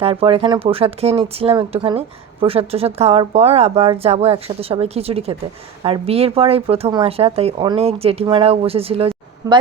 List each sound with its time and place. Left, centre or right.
0.0 s speech: right